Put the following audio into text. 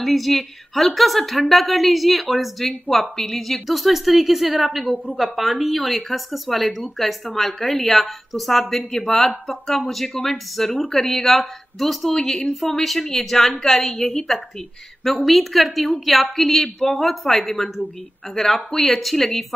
लीजिए, हल्का सा ठंडा कर लीजिए और इस ड्रिंक को आप पी लीजिए। दोस्तों इस तरीके से अगर आपने गोखरू का पानी और ये खसखस वाले दूध का इस्तेमाल कर लिया तो 7 दिन के बाद पक्का मुझे कमेंट जरूर करिएगा। दोस्तों ये इन्फॉर्मेशन, ये जानकारी यही तक थी। मैं उम्मीद करती हूँ कि आपके लिए बहुत फायदेमंद होगी। अगर आपको ये अच्छी लगी,